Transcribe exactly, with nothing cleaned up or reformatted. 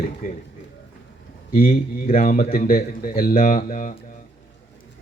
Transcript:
ഈ ഗ്രാമത്തിന്റെ എല്ലാ.